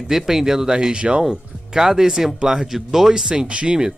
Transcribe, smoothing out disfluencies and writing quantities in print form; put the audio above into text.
Dependendo da região, cada exemplar de 2 cm.